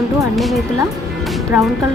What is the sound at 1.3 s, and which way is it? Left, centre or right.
Music, centre.